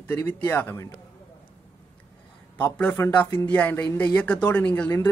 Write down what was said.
தெரிவித்தே ஆக வேண்டும். Popular front of India என்ற இந்த இயக்கத்தோடு நீங்கள் நின்று.